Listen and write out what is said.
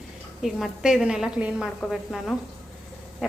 ಈಗ ಮತ್ತೆ ಇದನ್ನೆಲ್ಲ ಕ್ಲೀನ್ ಮಾಡ್ಕೋಬೇಕು ನಾನು.